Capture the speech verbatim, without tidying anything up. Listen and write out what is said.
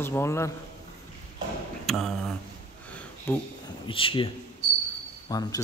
Bolalar, bu ichki, manimcha.